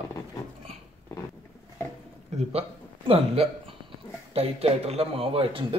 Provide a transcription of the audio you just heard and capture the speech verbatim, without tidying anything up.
ഇതിപ്പോൾ നല്ല ടൈറ്റായിട്ടുള്ള മാവായിട്ടുണ്ട്.